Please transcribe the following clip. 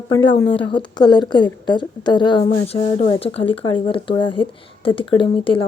आपण लावणार आहोत कलर करेक्टर. तर माझ्या डोळ्याच्या खाली काळी वर्तुळं आहेत, तर तिकडे मी ते.